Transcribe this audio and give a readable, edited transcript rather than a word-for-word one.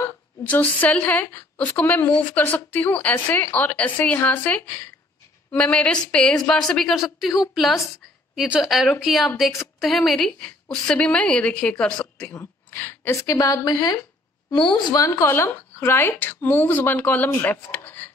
जो सेल है उसको मैं मूव कर सकती हूँ ऐसे और ऐसे। यहाँ से मैं मेरे स्पेस बार से भी कर सकती हूँ, प्लस ये जो एरो की आप देख सकते हैं मेरी, उससे भी मैं ये देखिए कर सकती हूँ। इसके बाद में है moves one column right, moves one column left.